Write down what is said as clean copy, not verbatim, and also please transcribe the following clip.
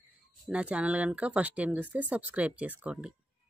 నా ఛానల్ కనుక first time చూస్తే సబ్స్క్రైబ్ చేసుకోండి.